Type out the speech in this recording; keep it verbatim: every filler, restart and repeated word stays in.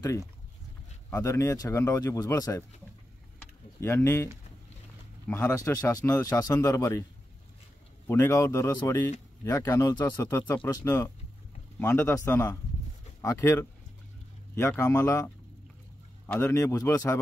मंत्री आदरणीय छगनरावजी भुजबळ साहेब यांनी महाराष्ट्र शासन शासन दरबारी पुणेगाव दरसवाडी या कॅनलचा सततचा प्रश्न मांडत असताना अखेर या कामाला आदरणीय भुजबळ साहेब.